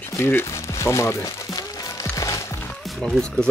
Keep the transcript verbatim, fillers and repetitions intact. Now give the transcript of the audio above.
Четыре помады. Могу сказать.